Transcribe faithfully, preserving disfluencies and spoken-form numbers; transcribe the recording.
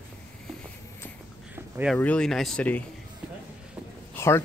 But yeah, really nice city. Hard.